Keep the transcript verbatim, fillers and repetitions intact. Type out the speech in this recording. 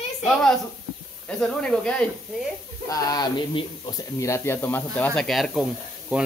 ¿Cómo? Es el único que hay. Sí. Ah, mi, mi, o sea, mira, tía Tomasa, te vas a quedar con, con